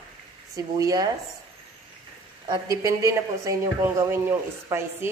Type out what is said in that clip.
Sibuyas. At depende na po sa inyo kung gawin yung spicy.